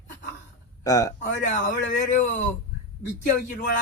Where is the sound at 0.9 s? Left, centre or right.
Centre.